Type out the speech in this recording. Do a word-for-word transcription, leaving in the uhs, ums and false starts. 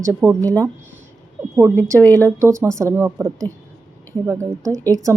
म्हणजे फोडणीला फोडणीच्या वेळेला तोच मसाला मी वापरते. हे बघा, इथं एक चमचा.